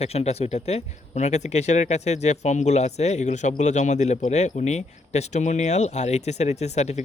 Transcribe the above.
সেকশনটা আছে ওইটাতে। ওনার কাছে ক্যাশিয়ারের কাছে যে ফর্মগুলো আছে এগুলো সবগুলো জমা দিলে পরে উনি টেস্টিমোনিয়াল আর এইচএস সার্টিফিকেট।